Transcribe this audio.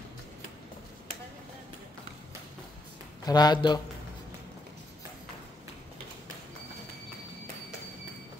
Sarado.